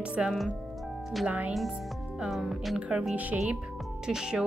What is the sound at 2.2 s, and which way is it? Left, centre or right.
Speech, centre.